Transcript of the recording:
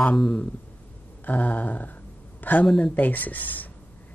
On a permanent basis.